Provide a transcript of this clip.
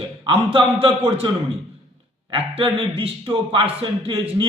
আমতা আমতা করছেন উনি। একটা নির্দিষ্ট পার্সেন্টেজ নিয়ে।